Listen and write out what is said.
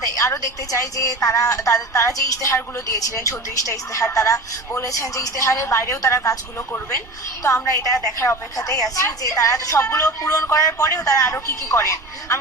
আরো দেখতে চাই যে তারা যে ইশতেহারগুলো দিয়েছিলেন, 36টা ইশতেহার, তারা বলেছেন যে ইশতেহারের বাইরেও তারা কাজগুলো করবেন। তো আমরা এটা দেখার অপেক্ষাতেই আছি যে তারা সবগুলো পূরণ করার পরেও তারা আরো কি কি করেন।